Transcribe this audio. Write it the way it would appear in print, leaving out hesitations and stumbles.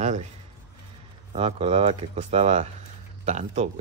Madre. No me acordaba que costaba tanto, güey.